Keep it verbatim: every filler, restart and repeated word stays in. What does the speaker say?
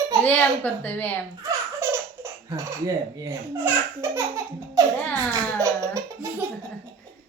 व्यायाम करतोय, व्यायाम. हा, ये ये. हा.